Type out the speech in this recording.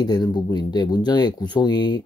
되는 부분인데 문장의 구성이.